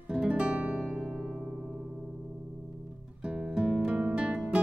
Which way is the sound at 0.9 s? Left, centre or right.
Right.